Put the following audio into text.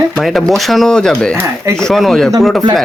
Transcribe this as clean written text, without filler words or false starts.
মানে এটা বসানো যাবে, হ্যাঁ, শোয়ানো যাবে, পুরোটা ফ্ল্যাট।